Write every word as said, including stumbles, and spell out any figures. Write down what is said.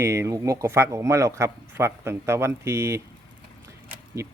ลูกนกก็ฟักออกมาแล้วครับ ฟักตั้งแต่วันที่